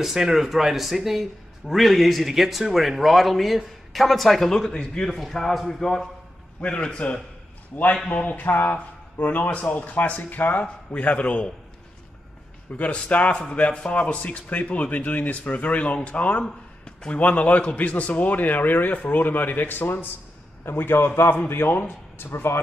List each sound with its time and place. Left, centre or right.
0.0 s a man's voice: centre
6.6 s a man's voice: left
12.7 s a man's voice: left